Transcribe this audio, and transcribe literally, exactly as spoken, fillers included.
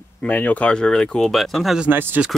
Manual cars are really cool, but sometimes it's nice to just cruise.